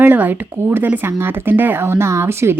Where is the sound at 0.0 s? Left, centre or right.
Right.